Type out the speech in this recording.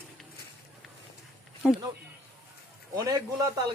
অনেকগুলা তাল।